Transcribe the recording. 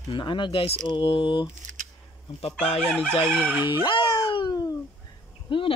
Naana guys, oh. Ang papaya ni Jairi. Wow!